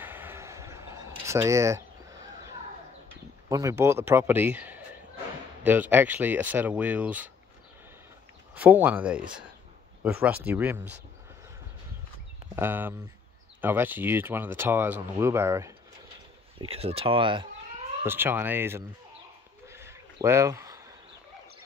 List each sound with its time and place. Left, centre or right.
0.0 s a sound: centre
3.4 s speech: centre
8.5 s speech: centre
12.5 s speech: centre
16.5 s speech: right
18.0 s speech: centre
19.7 s a sound: centre